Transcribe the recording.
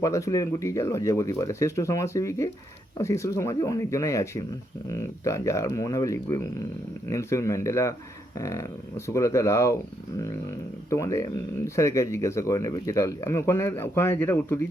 পাতা ছুলে গুটিয়ে যায় লজ্জাবতী পাতা। শ্রেষ্ঠ সমাজসেবীকে, শ্রেষ্ঠ সমাজে অনেকজনাই আছে, তা যার মন হবে লিখবে। নেলসন ম্যান্ডেলা, সুখলতা রাও, তোমাদের স্যারের কাছে জিজ্ঞাসা করে নেবে। যেটা আমি ওখানে ওখানে যেটা উত্তর দিচ্ছি।